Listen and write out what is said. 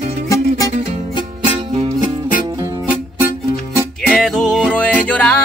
Qué duro es llorar.